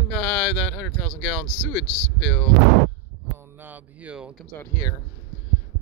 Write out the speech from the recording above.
By that 100,000 gallon sewage spill on Nob Hill. It comes out here.